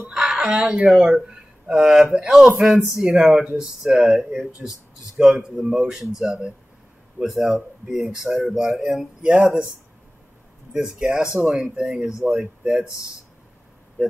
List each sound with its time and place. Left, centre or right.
0.1 s speech: centre
11.0 s speech: centre